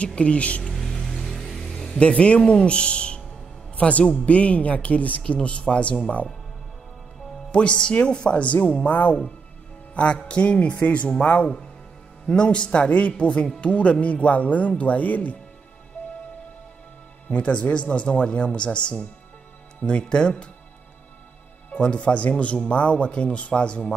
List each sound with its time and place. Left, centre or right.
0.0 s speech: left
0.7 s vehicle: centre
2.0 s speech: left
7.5 s speech: left
17.3 s speech: left
21.6 s speech: left